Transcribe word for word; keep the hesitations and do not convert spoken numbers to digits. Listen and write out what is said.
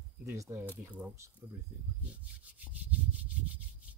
This is the big rose, everything. Yeah.